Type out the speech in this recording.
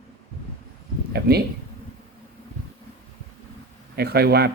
แบบนี้ ค่อยๆวาด